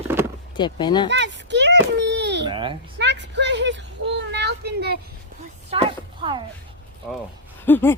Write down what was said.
เจ็บไหมน่ะ That scared me. Max? Max put his whole mouth in the sharp part. Oh.